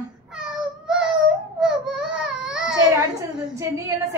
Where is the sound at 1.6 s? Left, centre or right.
Centre.